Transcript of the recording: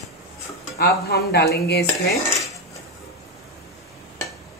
अब हम डालेंगे इसमें।